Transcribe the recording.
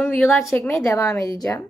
Videolar çekmeye devam edeceğim.